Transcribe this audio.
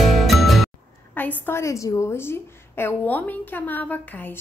A história de hoje é O Homem que Amava Caixa.